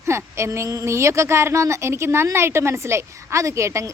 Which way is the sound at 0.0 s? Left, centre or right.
Right.